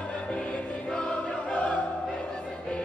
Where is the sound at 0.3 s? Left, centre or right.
Left.